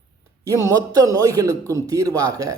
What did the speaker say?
இம்மொத்த நோய்களுக்கும் தீர்வாக.